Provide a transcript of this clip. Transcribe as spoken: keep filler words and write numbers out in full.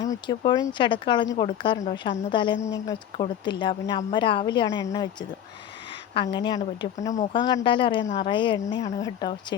മിക്കപ്പോഴും ചെടക്ക് കളഞ്ഞ് കൊടുക്കാറുണ്ട്. പക്ഷെ അന്ന് തലേന്ന് ഞാൻ കൊടുത്തില്ല. പിന്നെ അമ്മ രാവിലെയാണ് എണ്ണ വെച്ചത്. അങ്ങനെയാണ് പറ്റിയത്. പിന്നെ മുഖം കണ്ടാലറിയാം നിറയെ എണ്ണയാണ് കേട്ടോ.